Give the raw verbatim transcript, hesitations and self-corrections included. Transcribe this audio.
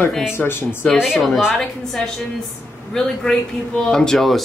Concessions. That was so Yeah, they get a nice. lot of concessions. Really great people. I'm jealous.